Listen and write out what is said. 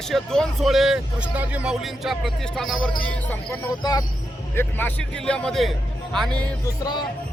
असे दोन सोहळे कृष्णाजी माऊलींच्या प्रतिष्ठानावरती संपन्न होतात, एक नाशिक जिल्ह्यामध्ये आणि दुसरा.